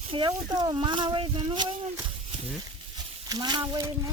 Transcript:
એવું તો માણા હોય ને ન હોય ને. માણા હોય ને.